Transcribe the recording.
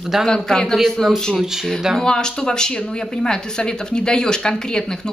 В данном конкретном случае, да. Ну а что вообще, ну я понимаю, ты советов не даешь конкретных, но